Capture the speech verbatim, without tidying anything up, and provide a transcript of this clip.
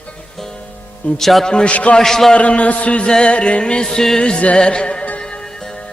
Çatmış kaşlarını süzer mi süzer.